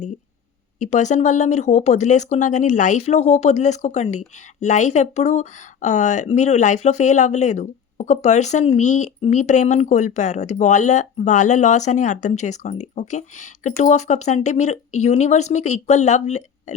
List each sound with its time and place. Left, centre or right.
0.8 s speech: left